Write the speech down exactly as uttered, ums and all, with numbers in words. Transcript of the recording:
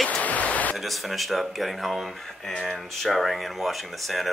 I just finished up getting home and showering and washing the sand out.